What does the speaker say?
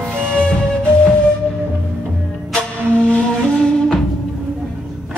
(no speech)